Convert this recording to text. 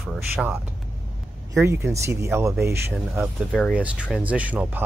For a shot. Here you can see the elevation of the various transitional.